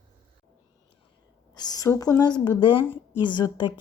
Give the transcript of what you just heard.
Суп у нас буде із отаких.